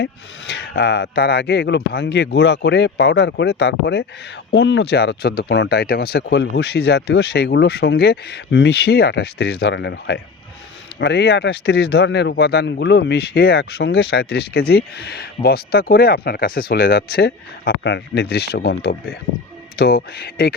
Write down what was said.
তার আগে এগুলো ভাঙিয়ে গুঁড়া করে পাউডার করে তারপরে অন্য যে আরও 14-15টা আইটেম আছে খোল ভুসি জাতীয়, সেইগুলোর সঙ্গে মিশিয়ে 28-30 ধরনের হয়। আর এই 28-30 ধরনের উপাদানগুলো মিশিয়ে একসঙ্গে 37 কেজি বস্তা করে আপনার কাছে চলে যাচ্ছে আপনার নির্দিষ্ট গন্তব্যে। তো এই।